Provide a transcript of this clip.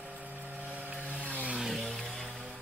(no speech)